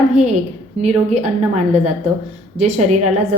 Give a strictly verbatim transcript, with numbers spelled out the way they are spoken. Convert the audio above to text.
हे एक निरोगी अन्न मानलं जातं, जे शरीराला.